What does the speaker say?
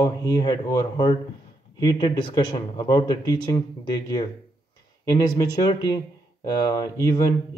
He had overheard heated discussion about the teaching they gave. In his maturity, even.